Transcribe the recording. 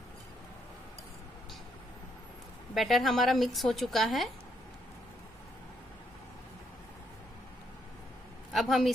Batter हमारा mix हो चुका है। अब हम